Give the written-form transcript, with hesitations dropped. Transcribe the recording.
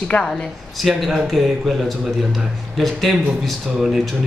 Musicale. Sì, anche quella insomma di andare. Nel tempo ho visto nei giorni.